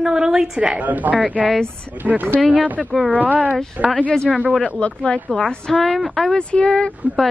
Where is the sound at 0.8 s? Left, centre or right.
Right.